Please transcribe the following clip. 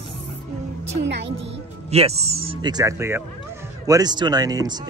290. Yes, exactly. Yeah. What is 290